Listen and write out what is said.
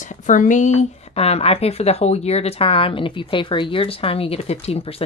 For me, I pay for the whole year at a time, and if you pay for a year at a time, you get a 15%